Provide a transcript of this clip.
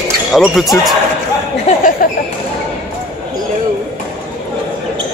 Allô, petite. Hello.